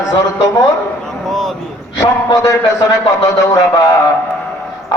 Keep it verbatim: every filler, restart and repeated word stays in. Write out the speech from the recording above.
জুরতুমুল, সম্পদের পেছনে কত দৌড়াবা।